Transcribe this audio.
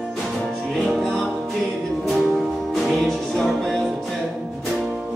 She ain't complicated, and she's sharp as a tack.